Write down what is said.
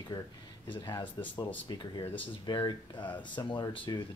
Is it has this little speaker here. This is very similar to the